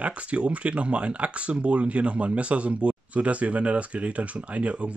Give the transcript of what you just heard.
Axt. Hier oben steht nochmal ein Axt-Symbol und hier nochmal ein Messersymbol, sodass ihr, wenn ihr das Gerät dann schon ein Jahr irgendwo